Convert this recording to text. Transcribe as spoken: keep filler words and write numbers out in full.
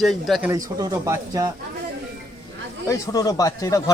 এই দেখেন, এই ছোটো ছোটো বাচ্চা, এই ছোটো ছোটো বাচ্চা, এটা ঘর।